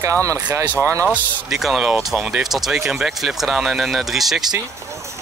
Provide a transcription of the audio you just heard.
Aan met een grijs harnas. Die kan er wel wat van, want die heeft al twee keer een backflip gedaan en een 360.